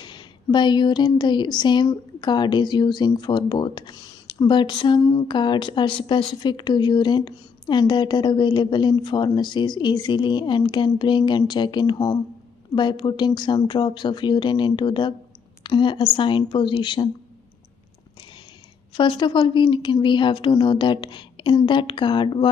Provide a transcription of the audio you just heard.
By urine, the same card is using for both, but some cards are specific to urine and that are available in pharmacies easily and can bring and check in home by putting some drops of urine into the assigned position. First of all, we have to know that in that card